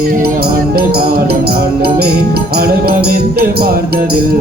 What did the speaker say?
ஆண்டு காலம் நானுமே அனுபவித்து பார்த்ததில்.